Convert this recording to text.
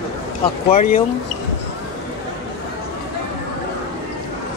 Aquarium.